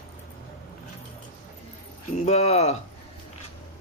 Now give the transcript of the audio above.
বাহ।